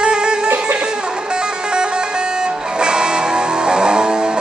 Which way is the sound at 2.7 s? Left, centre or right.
Right.